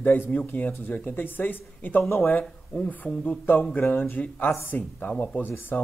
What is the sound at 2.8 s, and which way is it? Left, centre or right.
Speech, left.